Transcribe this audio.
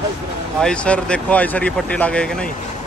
Eicher देखो, Eicher की पट्टी लगेगी नहीं।